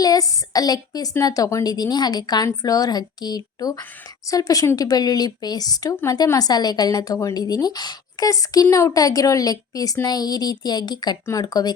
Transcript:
Leg ಪೀಸ್ನ ತೊಗೊಂಡಿದ್ದೀನಿ. ಹಾಗೆ cornflour, ಅಕ್ಕಿ ಹಿಟ್ಟು, ಸ್ವಲ್ಪ ಶುಂಠಿ ಬೆಳ್ಳುಳ್ಳಿ ಪೇಸ್ಟು ಮತ್ತು ಮಸಾಲೆಗಳನ್ನ ತೊಗೊಂಡಿದ್ದೀನಿ. ಈಗ ಸ್ಕಿನ್ ಔಟ್ ಆಗಿರೋ ಲೆಗ್ ಪೀಸ್ನ ಈ ರೀತಿಯಾಗಿ ಕಟ್ ಮಾಡ್ಕೋಬೇಕು.